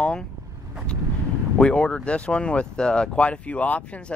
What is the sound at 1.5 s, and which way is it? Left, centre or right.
Speech, centre.